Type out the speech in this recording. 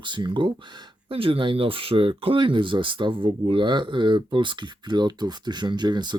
Unboxingu będzie najnowszy, kolejny zestaw w ogóle polskich pilotów.